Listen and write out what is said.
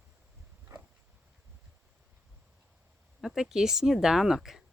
Отакий сніданок.